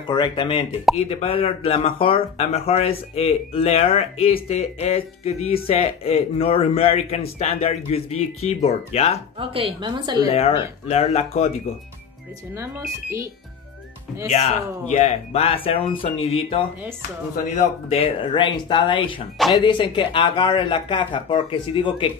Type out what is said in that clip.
Correctamente. Y de la mejor es leer este es que dice North American Standard USB Keyboard, ¿ya? Ok, vamos a leer. Leer la código. Presionamos y eso. Ya, va a hacer un sonidito. Eso. Un sonido de reinstallation. Me dicen que agarre la caja porque si digo que